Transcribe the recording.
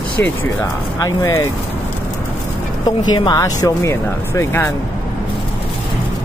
谢绝啦啊，因为冬天嘛，它休眠了，所以你看。